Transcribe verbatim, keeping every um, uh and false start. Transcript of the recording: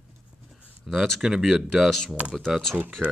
And that's gonna be a decimal, but that's okay.